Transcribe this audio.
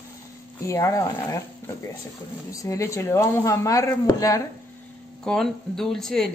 Y ahora van a ver lo que voy a hacer con el dulce de leche. Lo vamos a marmolar con dulce de